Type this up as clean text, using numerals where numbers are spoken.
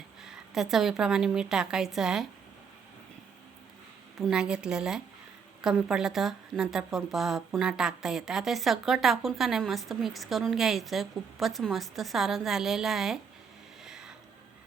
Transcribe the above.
तर चवीप्रमाणे मीठ टाकायचं आहे. पुन्हा घेतलेलं आहे, कमी पडलं तर नंतर पण पुन्हा टाकता येतं. आता हे सगळं टाकून का नाही मस्त मिक्स करून घ्यायचं आहे. खूपच मस्त सारण झालेलं आहे.